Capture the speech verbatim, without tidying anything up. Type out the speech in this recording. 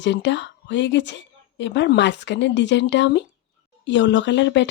ডিজাইনটা হয়ে গেছে। এবার মাঝখানের ডিজাইনটা আমি ইয়েলো কালার।